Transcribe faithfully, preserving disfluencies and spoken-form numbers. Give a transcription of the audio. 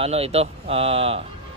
Ano ito? Ah...